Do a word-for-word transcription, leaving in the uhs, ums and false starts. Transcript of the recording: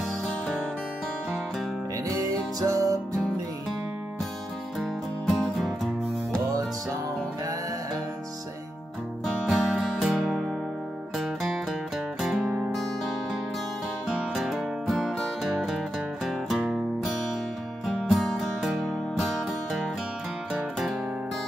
And it's up to me what song I sing.